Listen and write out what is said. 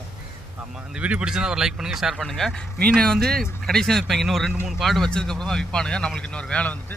ஆமாம், இந்த வீடியோ பிடிச்சிருந்தா ஒரு லைக் பண்ணுங்கள், ஷேர் பண்ணுங்கள். மீனை வந்து கடைசியாக விற்பாங்க. இன்னும் ஒரு 2-3 பாடு வச்சதுக்கப்புறம் தான் விற்பானுங்க. நம்மளுக்கு இன்னொரு வேலை வந்துட்டு.